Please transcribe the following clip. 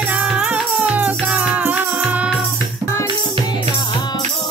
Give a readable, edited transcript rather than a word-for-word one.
होगा। मेरा।